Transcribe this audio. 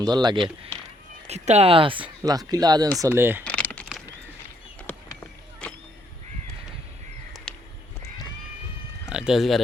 সুন্দর লাগে। কিতা কিলা যেন চলে। এটা।